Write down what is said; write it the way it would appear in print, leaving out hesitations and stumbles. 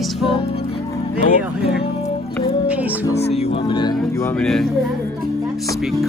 Peaceful video here. Peaceful. So you want me to speak?